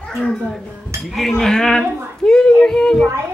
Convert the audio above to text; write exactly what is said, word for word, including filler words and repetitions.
You eating your hand? You eating your hand?